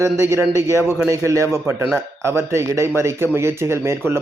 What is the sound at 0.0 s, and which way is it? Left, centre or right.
A man's voice, right.